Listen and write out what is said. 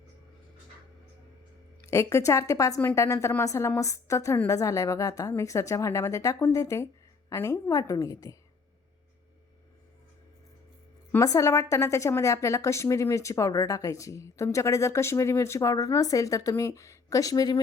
एक 4 ते 5 मिनिटांनंतर मसाला मस्त थंड झाला आहे बघा. आता मिक्सरच्या भांड्यामध्ये टाकून देते आणि वाटून घेते. मसाला वाटताना त्याच्यामध्ये आपल्याला कश्मीरी मिरची पावडर टाकायची. तुमच्याकडे जर कश्मीरी मिरची पावडर नसेल तर तुम्ही कश्मीरी